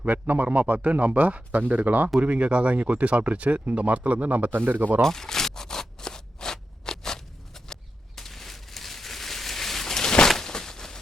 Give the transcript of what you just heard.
வெட்டின மரமாக பார்த்து நம்ம தண்டு எடுக்கலாம். குருவிங்கக்காக இங்கே கொத்தி சாப்பிட்டுருச்சு. இந்த மரத்துலேருந்து நம்ம தண்டு எடுக்க போகிறோம்.